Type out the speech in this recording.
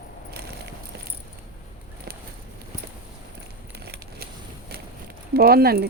బాగుందండి.